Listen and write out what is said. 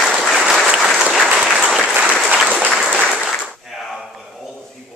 Have, but all the people.